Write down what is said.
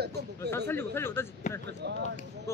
살리고 살리고 다시.